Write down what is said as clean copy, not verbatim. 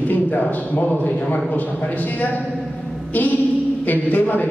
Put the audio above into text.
Distintos modos de llamar cosas parecidas, y el tema de